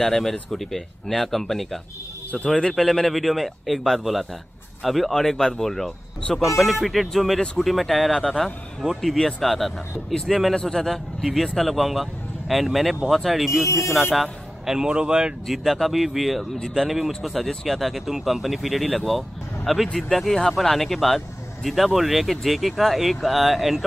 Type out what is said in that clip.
जा रहा है मेरे स्कूटी पे नया कंपनी का। सो थोड़ी देर पहले मैंने वीडियो में एक बात बोला था, अभी और एक बात बोल रहा हूँ। So company fitted जो मेरे स्कूटी में टायर आता था वो TVS का आता था, तो इसलिए मैंने सोचा था TVS का लगवाऊंगा। एंड मैंने बहुत सारे रिव्यूज़ भी सुना था and more over Jeddah ने भी मुझको सजेस्ट किया था कि तुम कंपनी फिटेड ही लगवाओ। अभी जिद्दा के यहाँ पर आने के बाद जिद्दा बोल रहे हैं कि जेके का एक।